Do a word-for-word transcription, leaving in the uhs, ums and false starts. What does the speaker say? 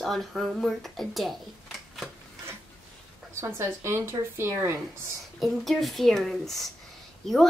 On homework a day. This one says interference. Interference. You